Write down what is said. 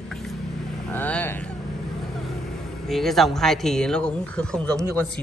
Đấy. Vì cái dòng hai thì nó cũng không giống như con xì.